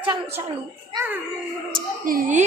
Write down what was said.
Canggu, canggu. Ih.